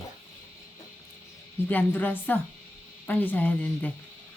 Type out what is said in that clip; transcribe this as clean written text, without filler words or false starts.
입이 안 들어왔어? 빨리 자야 되는데.